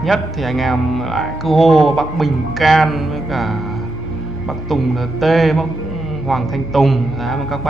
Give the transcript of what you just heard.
Nhất thì anh em lại cứ hô bác Bình Can với cả bác Tùng NT, bác Hoàng Thanh Tùng. Đấy, mà các